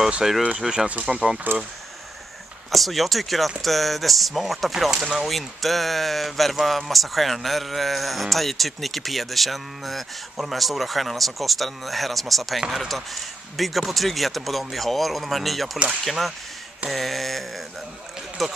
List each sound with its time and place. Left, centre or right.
0.2 s speech: centre
2.7 s speech: centre